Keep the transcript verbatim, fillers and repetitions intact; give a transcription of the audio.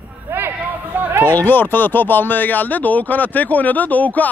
Tolga ortada top almaya geldi. Doğukan'a tek oynadı. Doğukan.